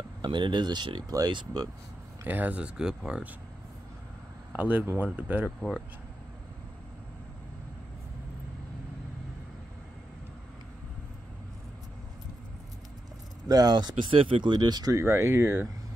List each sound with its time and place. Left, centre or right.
0.2 s speech: right
2.2 s speech: right
2.8 s speech: centre
4.5 s speech: right
13.5 s speech: right
15.0 s speech: right